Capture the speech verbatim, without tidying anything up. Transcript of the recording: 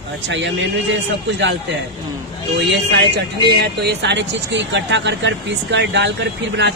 अच्छा, यह मेनू जो सब कुछ डालते हैं। तो ये सारे चटनी है, तो ये सारे चीज को इकट्ठा कर कर पीस कर डाल कर फिर बनाते।